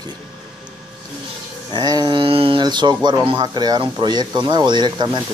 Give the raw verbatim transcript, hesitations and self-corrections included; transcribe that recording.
En el software vamos a crear un proyecto nuevo directamente.